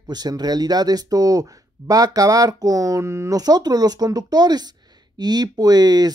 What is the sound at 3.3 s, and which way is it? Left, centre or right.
Speech, right.